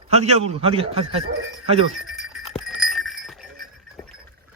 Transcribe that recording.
Hadi gel Vurgun. Hadi gel. Hadi hadi. Hadi bak.